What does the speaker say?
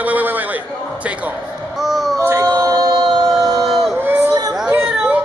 Wait. Take off. Oh. Take off. Slim, get him.